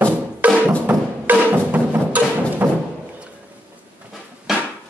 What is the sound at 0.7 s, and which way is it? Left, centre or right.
Music, right.